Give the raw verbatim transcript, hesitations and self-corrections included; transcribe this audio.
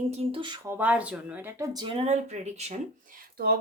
কিন্তু সবার জন্য, এটা একটা জেনারেল প্রেডিকশন। তো।